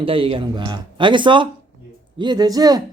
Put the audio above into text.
얘기하는 거야. 알겠어? 이해되지?